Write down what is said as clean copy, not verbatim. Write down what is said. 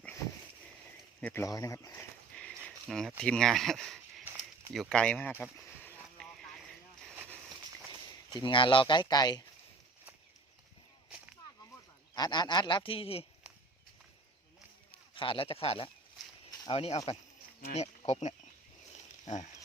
เรียบร้อยนะครับ นะครับ ทีมงานครับ อยู่ไกลมากครับ ทีมงานรอไกลไกล อาร์ตอาร์ตอาร์ตรับที่ที ขาดแล้วจะขาดแล้ว เอานี่เอากันเนี่ยครบเนี่ย